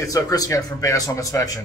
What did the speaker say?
It's Chris again from Bass Home Inspection.